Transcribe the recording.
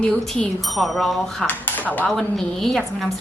Milk Tea Coral ค่ะ แต่ว่าวันนี้อยากจะมานำเส